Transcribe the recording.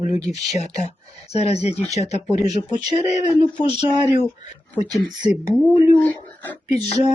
Дівчата. Зараз я, дівчата, поріжу почеревину, пожарю, потім цибулю піджарю.